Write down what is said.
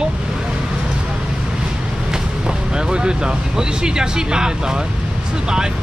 来，会去找。我是四只400，400。